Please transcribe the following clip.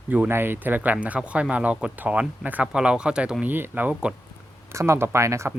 อยู่ใน Telegram นะครับ ค่อยมารอกดถอนนะครับ พอเราเข้าใจตรงนี้เราก็กด ขั้นตอนต่อไปนะครับ